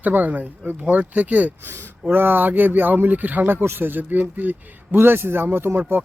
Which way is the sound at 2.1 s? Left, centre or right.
Right.